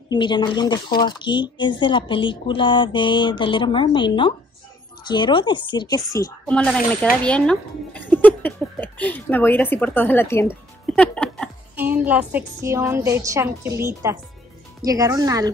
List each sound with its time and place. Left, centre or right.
0.1 s speech: centre